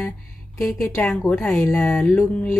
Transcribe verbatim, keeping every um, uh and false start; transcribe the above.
cái cái trang của thầy là Luân.